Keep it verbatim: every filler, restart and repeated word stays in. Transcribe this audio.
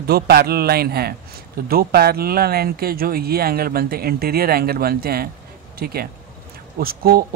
दो parallel line है तो दो पैरेलल लाइन के जो ये एंगल बनते हैं, इंटीरियर एंगल बनते हैं, ठीक है, उसको।